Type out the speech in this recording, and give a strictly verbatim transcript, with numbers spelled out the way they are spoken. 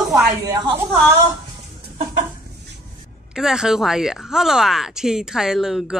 花园好不好？刚才后花园好了哇，亭台楼阁。